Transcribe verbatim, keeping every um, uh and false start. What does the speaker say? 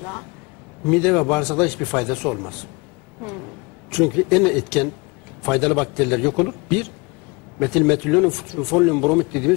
Mide ve bağırsakta hiçbir faydası olmaz. Hmm. Çünkü en etken faydalı bakteriler yok olur. Bir, metil metilyonun sulfonyum bromid dediğimiz.